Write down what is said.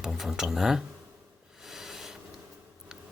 Mam włączone.